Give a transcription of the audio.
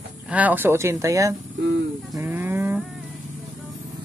Ah, uso 80 yan.